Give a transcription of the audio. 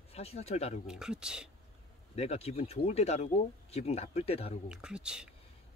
사시사철 다르고. 그렇지. 내가 기분 좋을 때 다르고 기분 나쁠 때 다르고. 그렇지.